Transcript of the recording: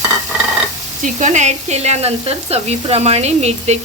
Chicken add केल्यानंतर चवीप्रमाणे मीठ देखील.